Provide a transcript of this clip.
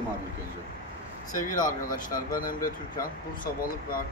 Abi ilk önce. Sevgili arkadaşlar, ben Emre Türkan, Bursa Balık ve